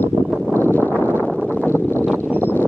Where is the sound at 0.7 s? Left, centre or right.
Left.